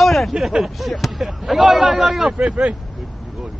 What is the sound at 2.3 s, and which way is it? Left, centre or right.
Speech, centre.